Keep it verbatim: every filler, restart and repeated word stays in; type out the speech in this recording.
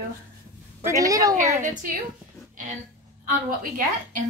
We're gonna compare one. the two and on what we get, and